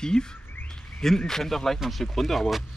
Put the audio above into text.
Tief. Hinten könnt ihr vielleicht noch ein Stück runter, aber